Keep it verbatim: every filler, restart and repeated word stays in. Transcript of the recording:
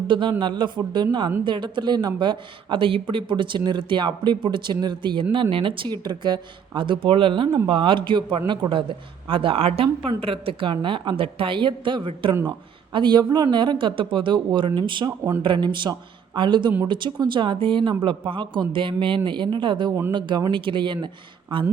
Food தான் நல்ல ஃபுட்டுன்னு அந்த இடத்துல நம்ம அதை இப்படி பிடிச்சி நிறுத்தி அப்படி பிடிச்சி நிறுத்தி என்ன நினச்சிக்கிட்டு இருக்க அது போலெல்லாம் நம்ம ஆர்கியூ பண்ணக்கூடாது. அதை அடம் பண்ணுறதுக்கான அந்த டயத்தை விட்டுறணும். அது எவ்வளோ நேரம் கத்த போகுது? ஒரு நிமிஷம், ஒன்றரை நிமிஷம் அழுது முடித்து கொஞ்சம் அதையே நம்மளை பார்க்கும் தேமேன்னு, என்னடா அது ஒன்றும் கவனிக்கலையேன்னு. அந்.